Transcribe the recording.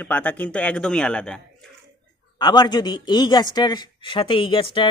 পাতা কিন্তু একদমই আলাদা। আবার যদি এই গাছটার সাথে এই গাছটার